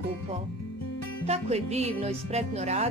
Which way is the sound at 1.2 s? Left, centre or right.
Centre.